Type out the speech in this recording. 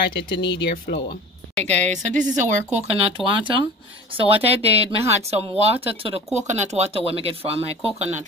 Started to knead your flour. Okay guys, so this is our coconut water. So what I did, I had some water to the coconut water when I get from my coconut.